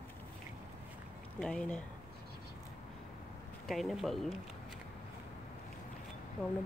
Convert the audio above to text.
Đây nè, cây nó bự lắm. Nó.